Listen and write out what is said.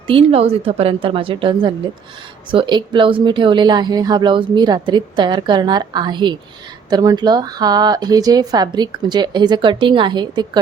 तीन ब्लाऊज इथंपर्यंत माझे डन झालेले आहेत. सो एक ब्लाऊज मी ठेवलेला आहे. हा ब्लाऊज मी रात्रीत तयार करणार आहे. तर म्हटलं हे जे फॅब्रिक, म्हणजे हे जे कटिंग आहे ते.